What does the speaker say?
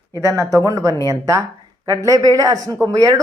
ಇದನ್ನು ತಗೊಂಡು ಬನ್ನಿ ಅಂತ. ಕಡಲೆಬೇಳೆ, ಅರ್ಶಿನ ಕೊಂಬು ಎರಡು.